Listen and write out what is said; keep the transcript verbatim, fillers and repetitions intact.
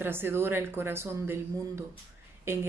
Se dora el corazón del mundo en.